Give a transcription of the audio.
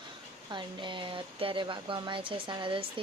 અને અત્યારે વાગવામાં છે 10:30.